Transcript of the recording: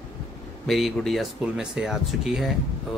मेरी गुड़िया स्कूल में से आ चुकी है।